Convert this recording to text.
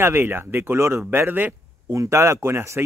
Una vela de color verde untada con aceite.